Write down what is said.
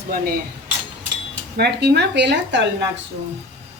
બને. વાટકીમાં પહેલાં તલ નાખશું.